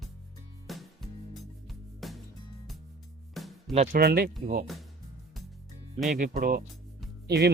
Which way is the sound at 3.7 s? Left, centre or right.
Right.